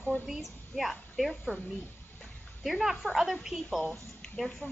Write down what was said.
For these, yeah, they're for me. They're not for other people. They're for